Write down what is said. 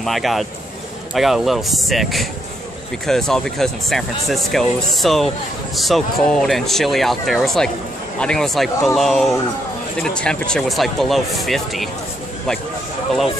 I got a little sick because in San Francisco it was so cold and chilly out there. It was like, I think it was like below, I think the temperature was like below 50, like below.